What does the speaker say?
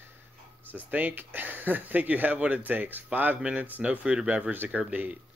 It says, think you have what it takes. 5 minutes, no food or beverage to curb the heat.